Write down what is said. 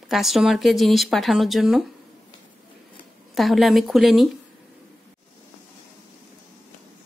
কাস্টমারকে জিনিস পাঠানোর জন্য। তাহলে আমি খুলে নিই।